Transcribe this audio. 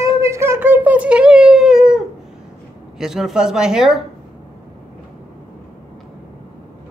He's got great fuzzy hair. You guys gonna fuzz my hair?